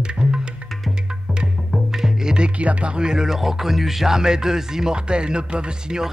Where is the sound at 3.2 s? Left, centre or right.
Centre.